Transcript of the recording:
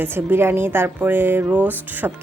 বিরিয়ানি, তারপরে রোস্ট সব।